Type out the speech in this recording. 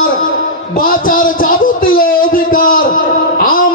বাঁচার যাবতীয় অধিকার।